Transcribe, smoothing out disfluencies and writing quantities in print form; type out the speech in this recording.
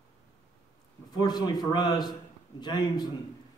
But fortunately for us, James and